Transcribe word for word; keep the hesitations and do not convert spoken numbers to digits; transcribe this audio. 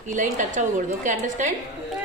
ఈ line touch అవ్వకూడదు. Okay, understand?